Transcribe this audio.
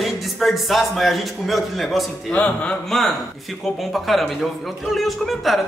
A gente desperdiçasse, mas a gente comeu aquele negócio inteiro. Aham, mano, e ficou bom pra caramba. Eu li os comentários.